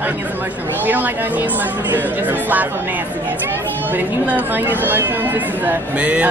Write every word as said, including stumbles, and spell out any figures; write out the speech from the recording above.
Onions and mushrooms. If you don't like onions, mushrooms, this is just a slap of nastiness. But if you love onions and mushrooms, this is a Man.